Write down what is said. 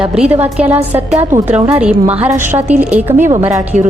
ब्रीदवाक्याला सत्यात उतरवणारी महाराष्ट्रातील एकमेव मराठी.